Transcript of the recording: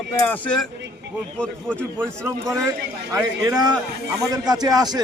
আসে, প্রচুর পরিশ্রম করে, আর এরা আমাদের কাছে আসে।